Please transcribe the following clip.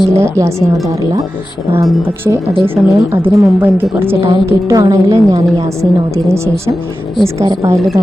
യാസീൻ ഓതാറില്ല. പക്ഷേ അതേസമയം അതിനു മുമ്പ് എനിക്ക് കുറച്ച് ടൈം കിട്ടുവാണെങ്കിൽ ഞാൻ യാസീൻ ഓതിയതിന് ശേഷം നിസ്കാരപ്പായിൽ.